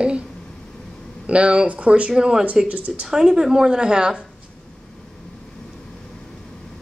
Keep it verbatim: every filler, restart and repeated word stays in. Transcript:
Okay. Now, of course, you're gonna wanna take just a tiny bit more than a half.